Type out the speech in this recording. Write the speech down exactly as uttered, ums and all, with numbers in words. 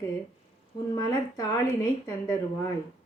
உன் மலர் தாளினை தந்தருவாய்.